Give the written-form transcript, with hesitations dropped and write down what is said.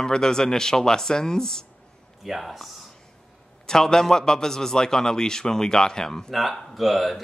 Remember those initial lessons? Yes. Tell them what Bubbas was like on a leash when we got him. Not good.